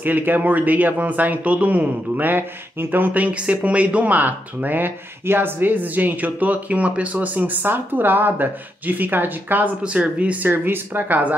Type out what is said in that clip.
Que ele quer morder e avançar em todo mundo, né? Então tem que ser pro meio do mato, né? E às vezes, gente, eu tô aqui uma pessoa assim saturada de ficar de casa pro serviço, serviço pra casa.